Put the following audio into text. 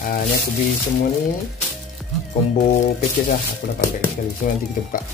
Ni aku beli semua ni combo package lah, aku dapat bag sekali. So nanti kita buka.